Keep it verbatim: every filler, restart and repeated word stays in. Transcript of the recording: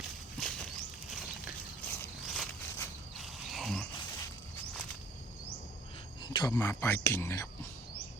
ชอบมาปลายกิ่งนะครับ